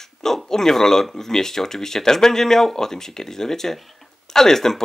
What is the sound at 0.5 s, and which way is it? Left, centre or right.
Speech, centre.